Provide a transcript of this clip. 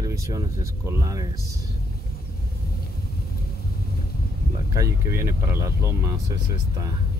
Visiones escolares. La calle que viene para Las Lomas es esta.